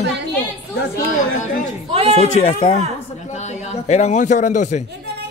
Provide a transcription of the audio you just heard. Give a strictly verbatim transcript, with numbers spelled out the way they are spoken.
Suchi, ya está. Eran once o eran doce.